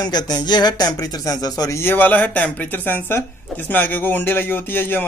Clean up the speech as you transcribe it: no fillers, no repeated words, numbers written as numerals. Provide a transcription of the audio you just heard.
हम कहते हैं। ये है temperature sensor, sorry ये वाला है टेम्परेचर सेंसर जिसमें आगे को गुंडी लगी होती है। ये।